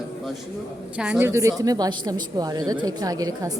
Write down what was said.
Başlıyor. Kendir de üretimi başlamış bu arada. Evet. Tekrar geri.